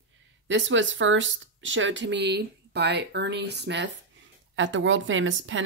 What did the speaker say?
This was first showed to me by Ernie Smith at the world famous Pen